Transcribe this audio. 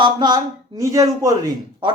আপনার নিজের উপর ঋণ।